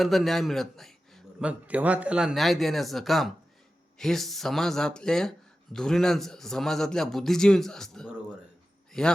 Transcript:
न्याय मिळत नाही. मग तेव्हा त्याला न्याय देण्याचं काम हे समाजातल्या धुरीणांचं, समाजातल्या बुद्धिजीवींचं असतं. बरोबर आहे. या.